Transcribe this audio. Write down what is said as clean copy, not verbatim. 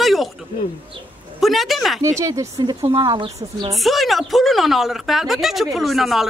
Yoxdur. Bu nə deməkdir? Necə edirsiniz indi, pulla alırsınızmı? Suyla, pulla alırıq. Əlbəttə ki, pulla alırıq.